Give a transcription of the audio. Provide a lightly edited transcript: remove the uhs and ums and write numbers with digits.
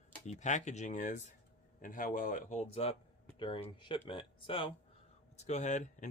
the packaging is and how well it holds up during shipment. So let's go ahead and